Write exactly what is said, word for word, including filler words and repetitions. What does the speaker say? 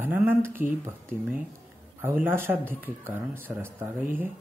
घनानंद की भक्ति में अभिलाषाधिक्य के कारण सरसता गई है।